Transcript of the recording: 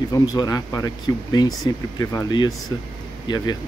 E vamos orar para que o bem sempre prevaleça e a verdade.